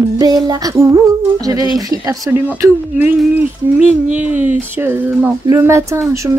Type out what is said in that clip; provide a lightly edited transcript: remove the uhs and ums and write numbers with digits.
Bella. Ouh. Je vérifie absolument tout minutieusement. Le matin, je me